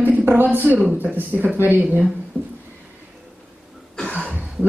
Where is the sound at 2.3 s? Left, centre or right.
Left.